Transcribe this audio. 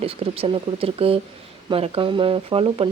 டிஸ்கிரிப்ஷனில் கொடுத்துருக்கு. மறக்காமல் ஃபாலோ பண்ணி.